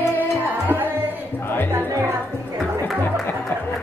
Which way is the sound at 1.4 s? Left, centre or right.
Left.